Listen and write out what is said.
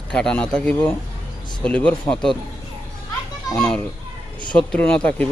কাঁটা ন থাকিবো, চলিবর ফথত অনর শত্রু ন থাকিবো।